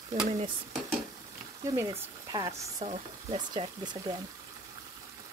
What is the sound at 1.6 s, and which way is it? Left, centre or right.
Speech, centre.